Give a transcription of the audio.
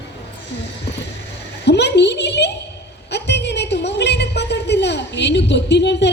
ಅಮ್ಮ, ನೀನಿಲ್ಲಿ? ಅತ್ತೆಗೇನಾಯ್ತು? ಮಂಗಳ ಏನಕ್ಕೆ ಮಾತಾಡ್ತಿಲ್ಲ? ಏನು ಗೊತ್ತಿಲ್ಲ.